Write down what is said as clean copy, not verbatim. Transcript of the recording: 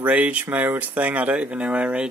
Rage mode thing. I don't even know where rage